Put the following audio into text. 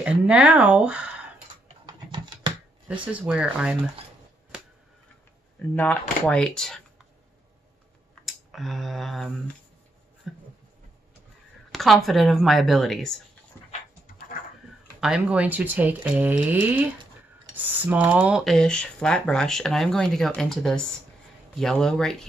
And now, this is where I'm not quite confident of my abilities. I'm going to take a small-ish flat brush and I'm going to go into this yellow right here.